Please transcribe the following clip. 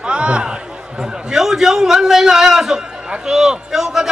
જેવું જેવું મન લઈને આયા છો એવું કદાચ.